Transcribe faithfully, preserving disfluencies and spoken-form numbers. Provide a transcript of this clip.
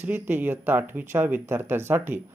तिसरी ते इयत्ता आठवीच्या विद्यार्थ्यांसाठी.